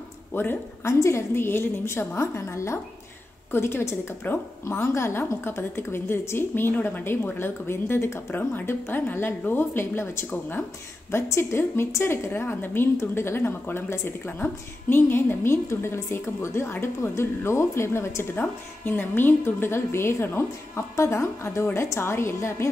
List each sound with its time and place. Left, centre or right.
0.3 s a woman's voice: left
0.8 s a woman's voice: left
18.3 s a woman's voice: left